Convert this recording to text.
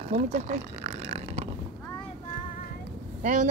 もみちゃん、はい。バイバイ。さような。